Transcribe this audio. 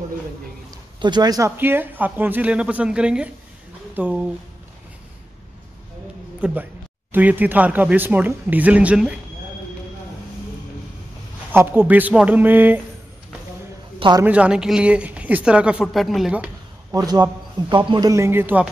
तो चॉइस आपकी है, आप कौन सी लेना पसंद करेंगे। तो गुड बाय। तो ये थी थार का base model diesel engine में। आपको बेस मॉडल में थार में जाने के लिए इस तरह का फुटपैड मिलेगा, और जो आप टॉप मॉडल लेंगे तो आपको।